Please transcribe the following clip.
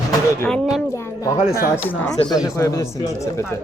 Annem geldi. Bak hele sakin ha. Sepete koyabilirsin bizim sepete.